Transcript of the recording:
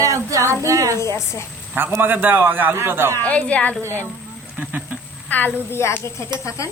আলু হয়ে গেছে। ঠাকুমাকে দাও আগে আলুটা দাও। এই যে আলু নেন, আলু দিয়ে আগে খেতে থাকেন।